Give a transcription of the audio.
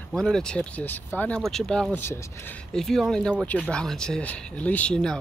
One of the tips is find out what your balance is. If you only know what your balance is, at least you know.